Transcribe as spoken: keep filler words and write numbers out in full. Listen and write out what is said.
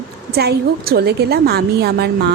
যাই হোক, চলে গেলাম আমি, আমার মা।